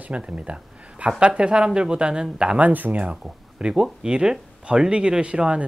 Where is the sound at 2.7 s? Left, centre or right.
Right.